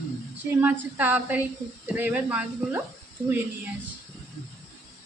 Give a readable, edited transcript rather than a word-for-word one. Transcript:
সেই মাছ তাড়াতাড়ি খুঁজতে। এবার মাছগুলো ধুয়ে নিয়ে আসি।